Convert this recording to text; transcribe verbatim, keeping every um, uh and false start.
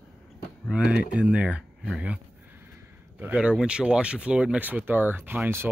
Right in there. There we go. We've got our windshield washer fluid mixed with our Pine Sol.